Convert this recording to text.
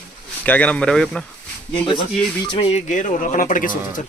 क्या क्या नंबर है भाई अपना? ये बस ये बीच में ये गेयर और अपना पड़ के सोचो चल।